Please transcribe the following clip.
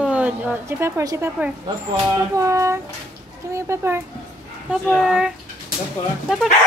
Oh, si Pepper, si Pepper. Pepper. Pepper. Come here, Pepper. Pepper. Pepper. Pepper.